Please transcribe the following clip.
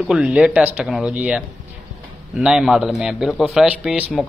बिल्कुल latest technology है, नए मॉडल में है, बिल्कुल फ्रेश पीस।